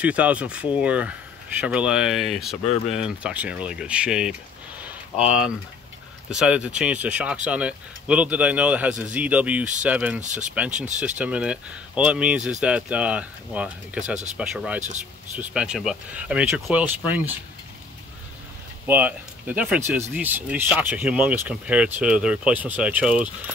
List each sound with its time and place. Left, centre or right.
0.0 s speech: centre
10.2 s speech: right
10.5 s speech: centre
18.9 s speech: centre